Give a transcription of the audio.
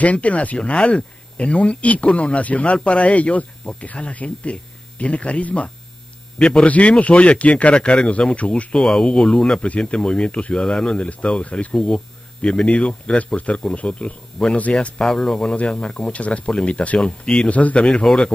Gente nacional, en un ícono nacional para ellos, porque jala gente, tiene carisma. Bien, pues recibimos hoy aquí en Cara a Cara y nos da mucho gusto a Hugo Luna, presidente del Movimiento Ciudadano en el estado de Jalisco. Hugo, bienvenido, gracias por estar con nosotros. Buenos días, Pablo, buenos días, Marco, muchas gracias por la invitación. Y nos hace también el favor de